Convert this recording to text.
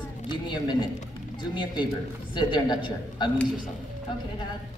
Give me a minute. Do me a favor. Sit there in that chair. Amuse yourself. Okay, Dad.